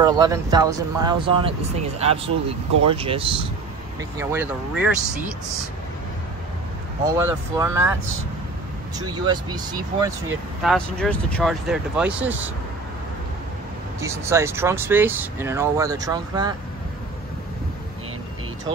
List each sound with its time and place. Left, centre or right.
0.0 s speech: centre
7.2 s speech: centre
8.9 s speech: centre
10.6 s speech: centre
14.0 s speech: centre